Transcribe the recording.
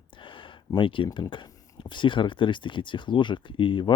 MyCamping. Всі характеристики цих ложок і